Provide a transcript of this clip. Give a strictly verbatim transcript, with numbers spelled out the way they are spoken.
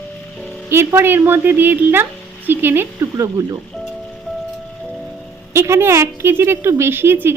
এরপর এর মধ্যে দিয়ে দিলাম চিকেনের টুকরোগুলো। এখানে এক কেজির একটু বেশি চিকেন।